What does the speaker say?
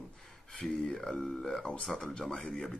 في الأوساط الجماهيرية.